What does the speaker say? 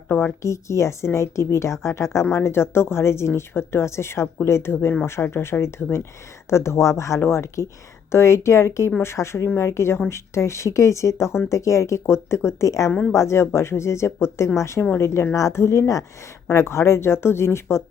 তোমার কি কি আছে নাই, টিভি ঢাকা টাকা মানে যত ঘরে জিনিসপত্র আছে সবগুলোই ধোবেন, মশারি টশারি ধোবেন, তো ধোয়া ভালো আর কি। তো এইটি আর কি মোর শাশুড়ি মা আর কি যখন শিখেছে তখন থেকে আর কি করতে করতে এমন বাজে অভ্যাস হয়েছে যে প্রত্যেক মাসে মোর এগুলো না ধুলি না মানে ঘরের যত জিনিসপত্র।